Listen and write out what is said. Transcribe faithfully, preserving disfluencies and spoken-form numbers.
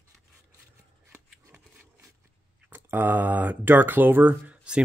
Uh, Dark Clover seems